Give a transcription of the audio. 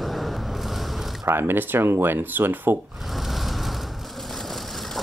Prime Minister Nguyen Xuan Phuc.